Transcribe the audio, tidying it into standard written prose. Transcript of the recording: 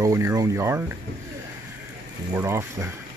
Grow in your own yard, ward off the